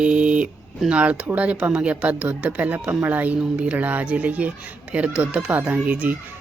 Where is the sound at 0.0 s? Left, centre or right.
Centre.